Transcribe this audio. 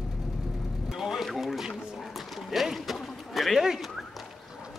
Eric! Eric!